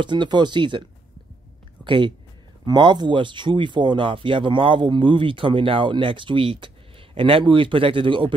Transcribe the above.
In the first season. Okay, Marvel has truly fallen off. You have a Marvel movie coming out next week, and that movie is projected to open.